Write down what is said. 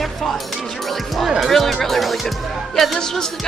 They're fun. These are really fun. Yeah, really, really, really good. Yeah, this was the guy.